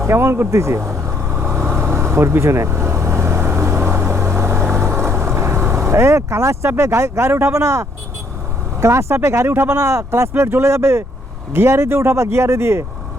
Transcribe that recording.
কেমন করতেছে ওর পিছনে। এ ক্লাস চাপে গাড়ি উঠাবে না, ক্লাস চাপে গাড়ি উঠাবে না, ক্লাস প্লেট জ্বলে যাবে। গিয়ারে দিয়ে উঠাবা, গিয়ারে দিয়ে।